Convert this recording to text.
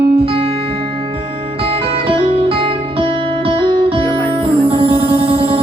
(no speech)